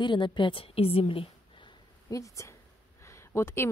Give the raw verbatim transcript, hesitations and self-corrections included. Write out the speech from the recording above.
На пять из земли. Видите? Вот им.